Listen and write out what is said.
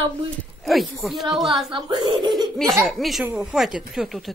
Ой, господи. Миша, Миша, хватит, все тут.